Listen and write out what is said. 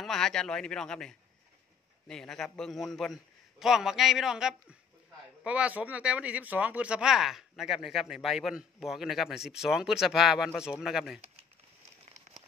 มาหาอาจารย์ลอยนี่พี่น้องครับนี่ นี่นะครับ เบิ่งหุ่นเพิ่น ท้องบักใหญ่พี่น้องครับ เพราะว่าสมตั้งแต่วันที่ 12 พฤษภานะครับ นี่ครับ นี่ใบเพิ่นบอกอยู่นะครับ นี่ 12 พฤษภาวันผสมนะครับนี่